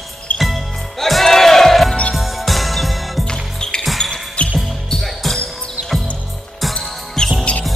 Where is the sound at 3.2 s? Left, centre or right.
Centre.